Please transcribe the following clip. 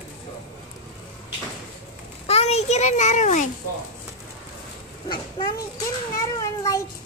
Mommy, get another one. Mommy, get another one like.